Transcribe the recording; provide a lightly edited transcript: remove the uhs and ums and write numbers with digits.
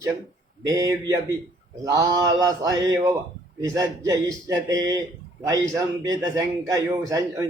దేవ్యపి లాలసైవ విసర్జయిష్యతే వైశంపిత శంకయో.